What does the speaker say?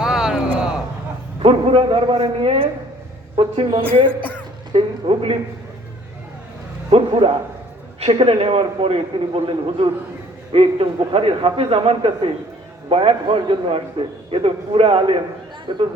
ফুরফুরা দরবারে নিয়ে পশ্চিমবঙ্গের সেই হুগলি ফুরফুরা, সেখানে নেওয়ার পরে তিনি বললেন, হুজুর, একজন বুখারীর হাফেজ আমার কাছে বায়াত হওয়ার জন্য আসছে, এ তো পুরা আলেম, এ তো।